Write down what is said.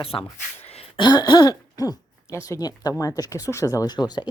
Сама. Я сьогодні, там в мене трішки суші залишилося. І